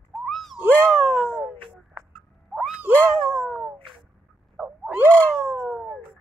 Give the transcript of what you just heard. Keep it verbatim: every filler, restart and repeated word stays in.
Yeah. Yeah. Yeah.